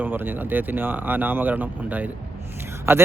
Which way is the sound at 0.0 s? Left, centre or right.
Centre.